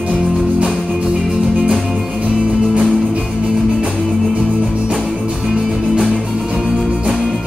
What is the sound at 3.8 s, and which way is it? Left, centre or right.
Music, centre.